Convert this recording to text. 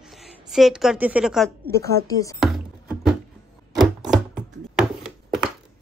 Set करती हूँ, फिर दिखाती हूँ।